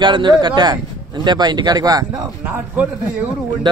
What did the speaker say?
చూడు కట్ట అంతేపా, ఇంటికాడికి వా. నాటుకోడి ఎవరు.